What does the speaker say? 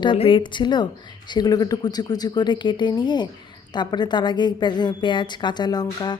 Bread ছিল, সেগুলোকে একটু কুচি কুচি করে কেটে নিয়ে তারপরে তার আগে পেঁয়াজ, কাঁচা লঙ্কা।